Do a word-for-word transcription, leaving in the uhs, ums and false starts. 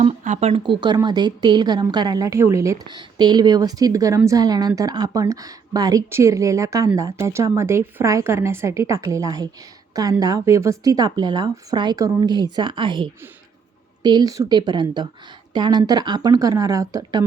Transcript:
आपण कुकरमध्ये तेल गरम करायला ठेवलेले आहेत. तेल व्यवस्थित गरम झाल्यानंतर आपण बारीक चिरलेला कांदा त्याच्यामध्ये फ्राय करण्यासाठी टाकलेला आहे. कांदा व्यवस्थित आपल्याला फ्राय करून घ्यायचा आहे तेल सुटेपर्यंत. त्यानंतर आपण करणार आहोत टम.